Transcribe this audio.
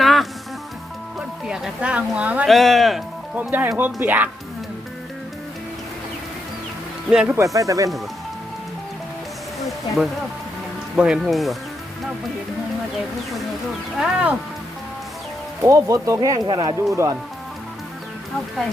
นะ คนเปียกกะซ่าหัวมัน เออ ผมจะให้ผมเปียก เมียงคือเปิดไฟตะเวนเถอะ บ่ บ่เห็นหงเหรอ เราไปเห็นหงอะไรผู้คนในรูปอ้าว โอ้ฝนตกแห้งขนาดอยู่อุดร เอาไป